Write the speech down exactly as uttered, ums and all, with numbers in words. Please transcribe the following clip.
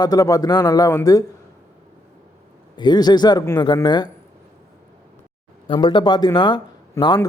காலத்தில் பார்த்தீங்கன்னா நல்லா வந்து ஹெவி சைஸாக இருக்குங்க கன்று. நம்மள்ட்ட பார்த்தீங்கன்னா நான்கு.